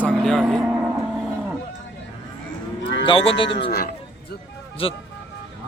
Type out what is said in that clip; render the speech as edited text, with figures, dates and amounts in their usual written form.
चांगली आहे. गाव कोणतं आहे तुमचं? जत.